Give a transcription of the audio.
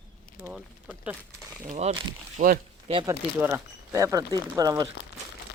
போட்டு ஒரு பேப்பர் தூக்கிட்டு வரான், பேப்பரை தூக்கிட்டு போகிறான். ஒரு.